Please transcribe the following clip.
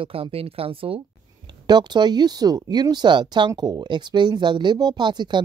Campaign Council, Dr. Yunusa Tanko, explains that the Labour Party